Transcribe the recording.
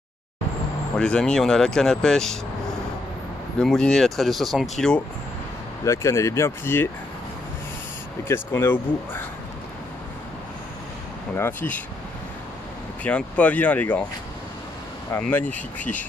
Bon les amis, on a la canne à pêche, le moulinet, la traite de 60 kg. La canne elle est bien pliée. Et qu'est-ce qu'on a au bout? On a un fish. Et puis un pas vilain les gars. Un magnifique fish.